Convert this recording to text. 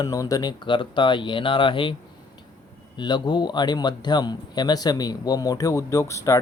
नोंदणी करता येणार आहे. लघु आणि मध्यम MSME व मोठे उद्योग स्टार्ट.